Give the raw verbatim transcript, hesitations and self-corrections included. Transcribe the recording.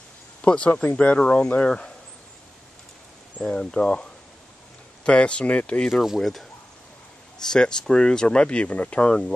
Put something better on there and uh, fasten it either with set screws or maybe even a turn.